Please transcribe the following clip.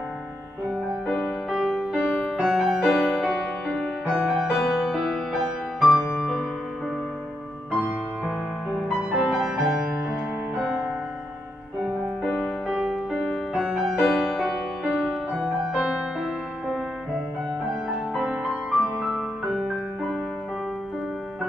(no speech)